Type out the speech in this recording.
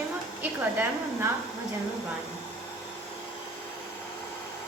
І кладемо на водяну баню.